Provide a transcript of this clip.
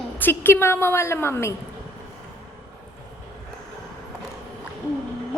చిక్కి మామ వాళ్ళ మమ్మీ.